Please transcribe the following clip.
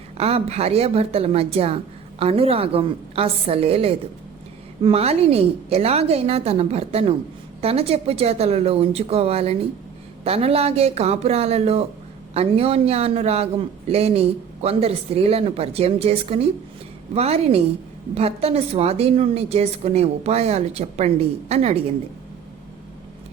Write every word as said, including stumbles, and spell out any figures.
ఆ భార్యాభర్తల మధ్య అనురాగం అస్సలే లేదు. మాలిని ఎలాగైనా తన భర్తను తన చెప్పు చేతలలో ఉంచుకోవాలని, తనలాగే కాపురాలలో అన్యోన్యానురాగం లేని కొందరు స్త్రీలను పరిచయం చేసుకుని వారిని భర్తను స్వాధీనుణ్ణి చేసుకునే ఉపాయాలు చెప్పండి అని అడిగింది.